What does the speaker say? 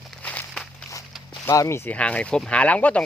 บ่าวมีสิห่างให้ครบหาหลังบ่ต้อง